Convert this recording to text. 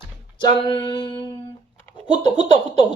짠! 호떡, 호떡, 호떡.